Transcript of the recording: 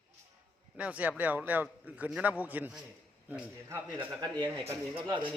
แนวแซ่บแล้วแล้วขึ้นอยู่นำผู้กิน ครับนี่แหละก็กันเองให้กันเองกับเราเดี๋ยวนี้